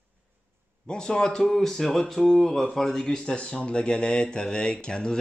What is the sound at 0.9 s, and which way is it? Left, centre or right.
Speech, centre.